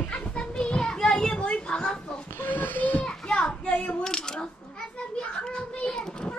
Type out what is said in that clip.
야, 얘 머리 박았어. 야, 얘 머리 박았어.